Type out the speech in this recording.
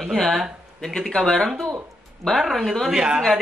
Iya. Dan ketika bareng tuh bareng gitu kan, nggak ada.